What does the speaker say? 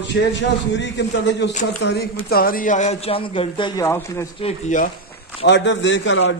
शेर शाह सूरी के मुतल्लिक जो उसका तारीख बता रही आया, चंद घंटे यहाँ उसने स्टे किया, आर्डर देकर।